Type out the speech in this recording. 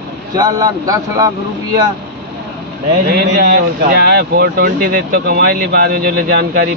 4 लाख 10 लाख रुपया। नहीं जाए 420 से तो कमाई ली, बाद में जो ले जानकारी।